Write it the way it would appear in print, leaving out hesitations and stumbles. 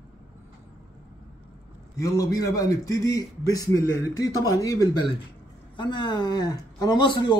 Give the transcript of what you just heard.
يلا بينا بقى نبتدي بسم الله. نبتدي طبعا إيه بالبلدي. أنا مصري.